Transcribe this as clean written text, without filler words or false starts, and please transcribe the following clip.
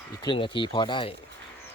อีกครึ่งนาทีพอได้